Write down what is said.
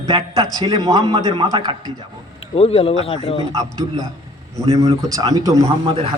ব্যাটটা ছেলে মোহাম্মদের মাথা কাটতে যাব। আব্দুল্লাহ মনে মনে করছে, আমি তো মোহাম্মদের হাতে।